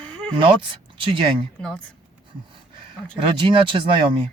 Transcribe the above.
Noc czy dzień? Noc. Oczywiście. Rodzina czy znajomi?